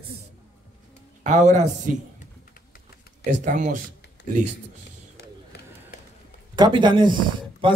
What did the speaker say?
Ahora sí, estamos listos. Capitanes.